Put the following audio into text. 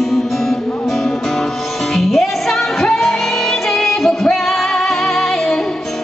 Yes, I'm crazy for crying.